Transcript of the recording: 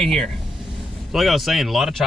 Here. So like I was saying, a lot of